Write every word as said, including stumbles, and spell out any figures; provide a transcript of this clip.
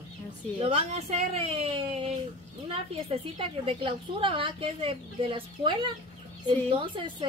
Lo Así es. Van a hacer eh, una fiestecita de clausura, ¿va? Que es de, de la escuela. Sí. Entonces...